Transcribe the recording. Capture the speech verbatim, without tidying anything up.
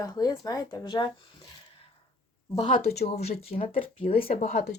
Знаєте, вже багато чого в житті натерпілися, багато.